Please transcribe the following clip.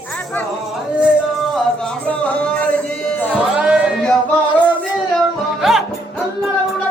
ఎవ్వరో మీరెవ్వరో. నల్లడ.